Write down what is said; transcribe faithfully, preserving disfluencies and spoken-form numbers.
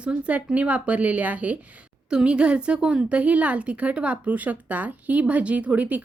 चटणी वापरलेली आहे. तुम्ही घरचं कोणतंही लाल तिखट वापरू शकता. ही भजी थोडी तिखट.